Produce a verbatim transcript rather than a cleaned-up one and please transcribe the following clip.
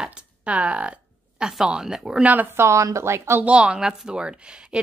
uh, a thon, that we're not a thon, but like a long, that's the word. It